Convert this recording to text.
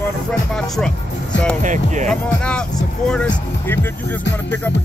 On the front of my truck. So Heck yeah. Come on out, support us. Even if you just want to pick up a